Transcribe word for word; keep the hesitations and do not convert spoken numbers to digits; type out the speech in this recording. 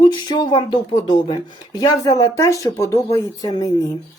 Будь-що вам до вподоби. Я взяла те, що подобається мені.